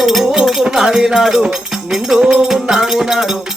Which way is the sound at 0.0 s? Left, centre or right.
Centre.